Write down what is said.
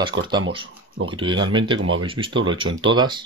Las cortamos longitudinalmente, como habéis visto, lo he hecho en todas.